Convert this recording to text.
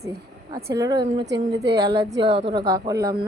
আর ছেলেরও এমনি চিংড়িতে অ্যালার্জি হয়, অতটা গা করলাম না।